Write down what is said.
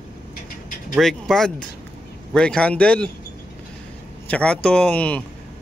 Brake pad, brake handle, tsaka tong